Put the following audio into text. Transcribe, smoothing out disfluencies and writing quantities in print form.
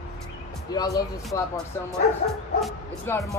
Dude, I love this flat bar so much. It's about to